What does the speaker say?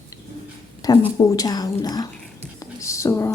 ထပ်မပို့ကြဘူးလားဆိုတော့။